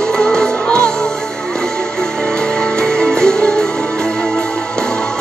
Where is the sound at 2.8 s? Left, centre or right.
Centre.